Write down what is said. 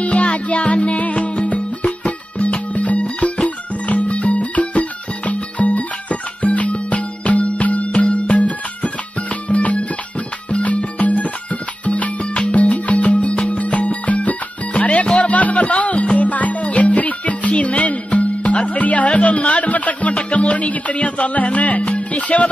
आ जाने। अरे एक और बात बताऊं, ये तेरी तिरछी नैन और तेरी है जो नाड़ मटक मटक मोरनी की तरिया चल है ना, इसे।